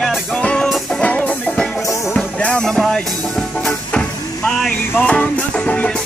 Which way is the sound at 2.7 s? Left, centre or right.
Centre.